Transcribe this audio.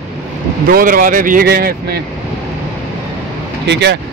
दो दरवाजे दिए गए हैं इसमें, ठीक है।